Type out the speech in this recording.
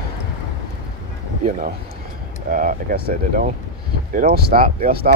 You know, like I said, they don't stop. They'll stop.